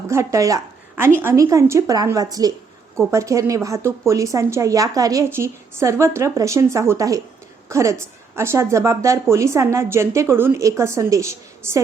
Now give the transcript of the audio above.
अपघात टळला आणि अनेकांचे प्राण वाचले. कोपरखैरणे वाहतूक पोलिसांच्या या कार्याची सर्वत्र प्रशंसा होत आहे. खरंच अशा जबाबदार पोलिसांना जनतेकडून एकच संदेश.